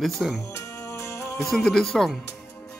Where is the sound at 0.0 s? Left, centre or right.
Centre.